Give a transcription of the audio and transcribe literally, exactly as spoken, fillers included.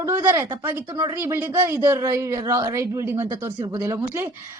ಇದಾರೆ. ತಪ್ಪಾಗಿತ್ತು ನೋಡ್ರಿ, ಈ ಬಿಲ್ಡಿಂಗ್ ಇದು ರೈಟ್ ಬಿಲ್ಡಿಂಗ್ ಅಂತ ತೋರಿಸಿರ್ಬೋದಿಲ್ಲ ಮೋಸ್ಟ್ಲಿ.